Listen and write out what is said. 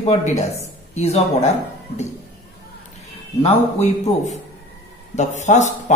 Power d dash is of order d. Now we prove the first part.